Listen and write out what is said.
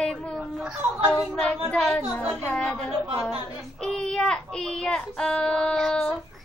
Moo moo. Old MacDonald had a farm. E-I-E-I-O.